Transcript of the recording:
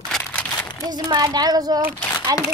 This is my dinosaur and.